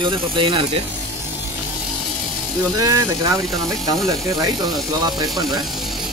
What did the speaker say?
இது வந்து இப்போ பிளெயினாக இருக்குது. இது வந்து இந்த கிராவிட்டி தகுந்த மாதிரி டவுனில் இருக்குது. ரைட் வந்து ஸ்லோவாக ப்ரெஸ் பண்ணுறேன்.